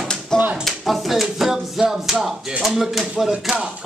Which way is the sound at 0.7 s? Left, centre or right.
Centre.